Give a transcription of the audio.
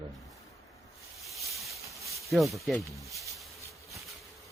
뼈도 깨지고.